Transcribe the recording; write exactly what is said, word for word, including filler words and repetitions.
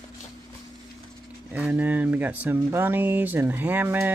And then we got some bunnies and hammocks.